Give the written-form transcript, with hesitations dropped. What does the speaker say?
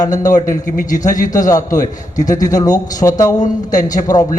आनंद वाटेल की मी जिथं जिथं जातोय तिथं तिथं लोक स्वतःहून त्यांचे प्रॉब्लेम.